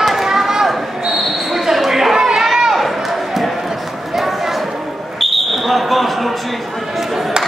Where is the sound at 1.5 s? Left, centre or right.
Centre.